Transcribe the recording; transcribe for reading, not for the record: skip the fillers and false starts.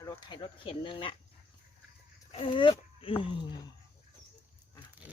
รถไข่รถเข็นนึงนะ เออ